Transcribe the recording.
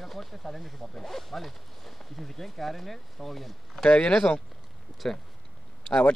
Corte, salen de su papel, ¿vale? Y si se quieren quedar en él, todo bien. ¿Queda bien eso? Sí. Ah,